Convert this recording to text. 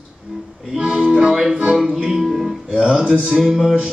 Ich träum von Liebe. Er hat es immer.